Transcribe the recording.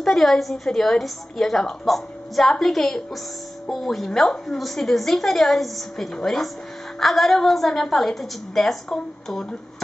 Superiores e inferiores e eu já volto. Bom, já apliquei o rímel nos cílios inferiores e superiores. Agora eu vou usar minha paleta de 10 contornos.